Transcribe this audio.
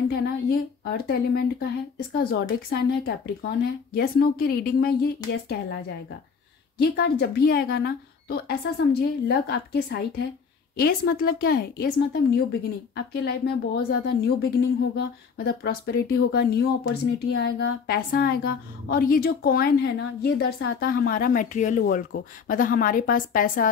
है ना, ये अर्थ एलिमेंट का है, इसका ज़ोडिएक साइन है कैप्रिकॉन है। येस नो की रीडिंग में ये येस कहला जाएगा। ये कार्ड जब भी आएगा ना तो ऐसा समझिए लक आपके साइड है। एस मतलब क्या है? एस मतलब न्यू बिगिनिंग। आपके लाइफ में बहुत ज़्यादा न्यू बिगिनिंग होगा, मतलब प्रॉस्पेरिटी होगा, न्यू अपॉर्चुनिटी आएगा, पैसा आएगा। और ये जो कॉइन है ना, ये दर्शाता है हमारा मटेरियल वर्ल्ड को, मतलब हमारे पास पैसा,